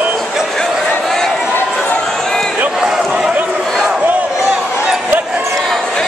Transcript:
Yep.